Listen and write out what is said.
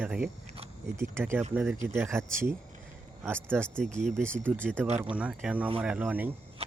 এই দিকটাকে আপনাদেরকে দেখাচ্ছি। আস্তে আস্তে গিয়ে বেশি দূর যেতে পারবো না, কেন আমার অ্যালোয়া নেই।